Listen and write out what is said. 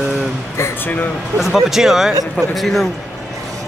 Puppuccino. That's a puppuccino, right? Puppuccino.